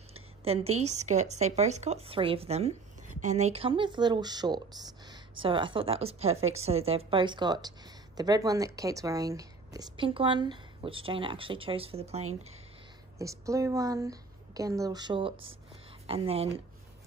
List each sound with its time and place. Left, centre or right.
0.1 s a woman's voice: right
13.2 s a woman's voice: centre